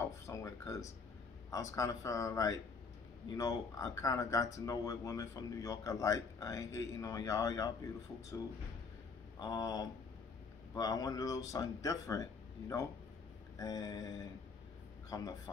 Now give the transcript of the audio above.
Somewhere, because I was kind of feeling like, you know, I kind of got to know what women from New York are like. I ain't hating on y'all. Y'all beautiful too. But I wanted a little something different, you know? And come to